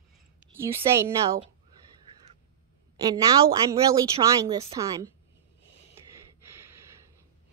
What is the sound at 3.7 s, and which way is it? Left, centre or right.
A woman's voice, centre.